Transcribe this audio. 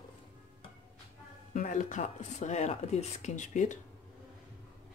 معلقه صغيرة ديال السكينجبير.